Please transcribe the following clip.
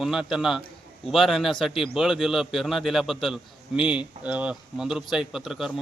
पुन्हा त्यांना उभा राहण्यासाठी बळ दिलं, प्रेरणा दिल्याबद्दल मी मंद्रुपचा एक पत्रकार म्हणून.